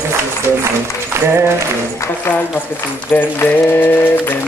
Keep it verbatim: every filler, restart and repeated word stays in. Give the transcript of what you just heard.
Jesús venden, venden, las almas Jesús venden, venden.